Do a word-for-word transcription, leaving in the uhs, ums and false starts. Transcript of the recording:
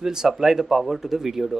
Will supply the power to the video door.